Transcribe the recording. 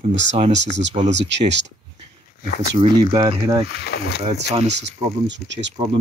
In the sinuses as well as the chest. If it's a really bad headache or bad sinuses problems or chest problems,